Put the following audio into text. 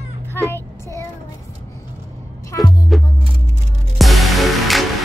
Part 2 with tagging balloon mommy.